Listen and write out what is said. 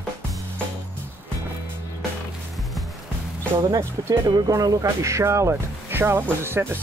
So the next potato we're going to look at is Charlotte. Charlotte was a set.